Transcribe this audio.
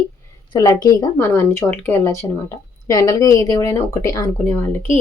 So లక్కీగా మనం అన్ని చోట్లకి వెళ్ళొచ్చు అనమాట. జనరల్గా ఏ దేవుడైనా ఒకటే అనుకునే వాళ్ళకి.